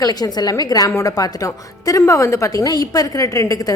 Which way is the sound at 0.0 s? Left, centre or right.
Left.